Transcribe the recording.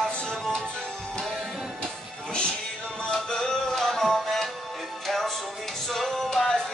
Possible to end. For she the mother of all men did counsel me so wisely.